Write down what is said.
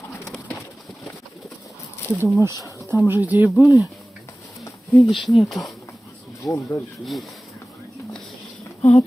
Ты думаешь, там же, где и были? Видишь, нету. Вон дальше есть. А,